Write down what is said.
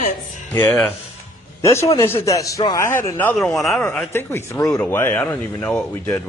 Yeah. This one isn't that strong. I had another one. I think we threw it away. I don't even know what we did.